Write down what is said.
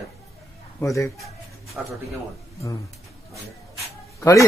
वो देख। हाँ, छोटी क्या? हाँ। काली।